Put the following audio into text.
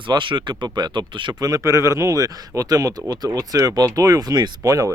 З вашою КПП. Тобто, щоб ви не перевернули оцею балдою вниз, поняли?